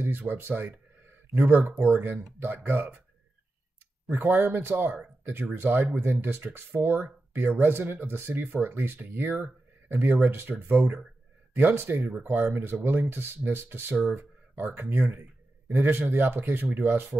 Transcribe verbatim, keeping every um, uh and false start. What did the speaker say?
City's website, newberg oregon dot gov. Requirements are that you reside within Districts four, be a resident of the city for at least a year, and be a registered voter. The unstated requirement is a willingness to serve our community. In addition to the application, we do ask for